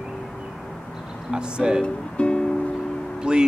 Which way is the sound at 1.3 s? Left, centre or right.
Centre.